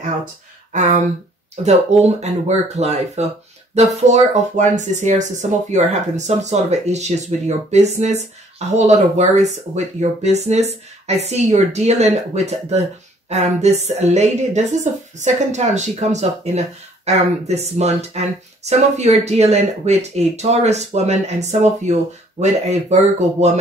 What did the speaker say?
Out the home and work life. The Four of Wands is here. So some of you are having some sort of issues with your business, a whole lot of worries with your business. I see you're dealing with the this lady. This is the second time she comes up in this month, and some of you are dealing with a Taurus woman and some of you with a Virgo woman.